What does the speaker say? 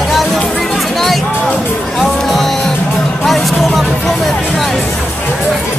I got a little greedy tonight. Highest score my performance B minus.